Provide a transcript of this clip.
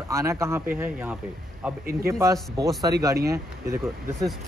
आना कहाँ पे है? यहाँ पे। अब इनके पास बहुत सारी गाड़ियाँ हैं, ये देखो, this is.